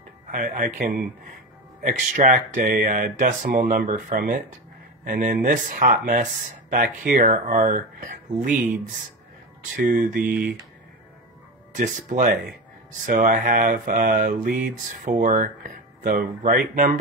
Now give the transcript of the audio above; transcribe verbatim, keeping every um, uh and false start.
I, I can extract a, a decimal number from it. And then this hot mess back here are leads to the display. So I have uh, leads for the right number.